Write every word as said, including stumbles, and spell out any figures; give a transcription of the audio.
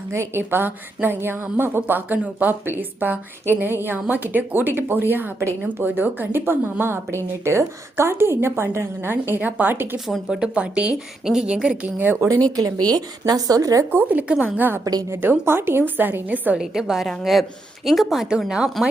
ஏப்பா, நான் என் அம்மாவை பார்க்கணும்ப்பா, ப்ளீஸ்ப்பா, என்னை என் அம்மா கிட்ட கூட்டிகிட்டு போறியா அப்படின்னு போதும், கண்டிப்பாக மாமா அப்படின்னுட்டு கார்த்தி என்ன பண்ணுறாங்கன்னா நேராக பாட்டிக்கு ஃபோன் போட்டு, பாட்டி நீங்கள் எங்கே இருக்கீங்க, உடனே கிளம்பி நான் சொல்கிற கோவிலுக்கு வாங்க அப்படின்னதும் பாட்டியும் சரின்னு சொல்லிட்டு வராங்க. இங்கே பார்த்தோன்னா.